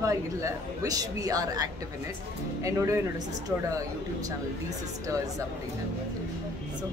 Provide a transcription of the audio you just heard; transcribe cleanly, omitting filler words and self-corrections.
இல்லை, wish we are active in it. என்னோட சிஸ்டரோட YouTube channel தி sisters அப்படின்னு. ஸோ.